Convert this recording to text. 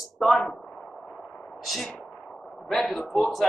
Stunned. She went to the poolside.